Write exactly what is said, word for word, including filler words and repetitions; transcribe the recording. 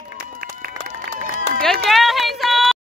Good girl, Hazel!